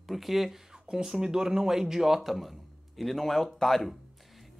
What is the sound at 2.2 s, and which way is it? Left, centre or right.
Speech, centre.